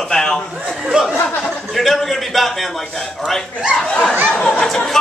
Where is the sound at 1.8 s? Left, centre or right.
Centre.